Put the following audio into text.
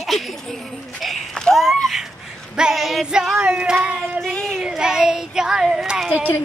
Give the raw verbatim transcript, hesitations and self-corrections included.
Baby, baby,